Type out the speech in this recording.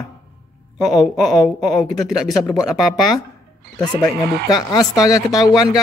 Oh, oh, oh, oh, oh, oh, kita tidak bisa berbuat apa-apa. Kita sebaiknya buka. Astaga, ketahuan.